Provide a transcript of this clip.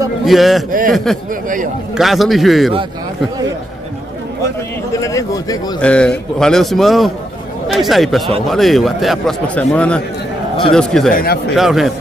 E é. Casa Ligeiro. É, valeu, Simão. É isso aí, pessoal. Valeu. Até a próxima semana, se Deus quiser. Tchau, gente.